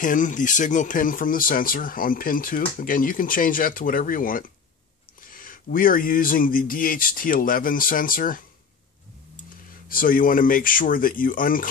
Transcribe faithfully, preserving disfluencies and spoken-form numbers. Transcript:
Pin, the signal pin from the sensor on pin two. Again, you can change that to whatever you want. We are using the D H T eleven sensor, so you want to make sure that you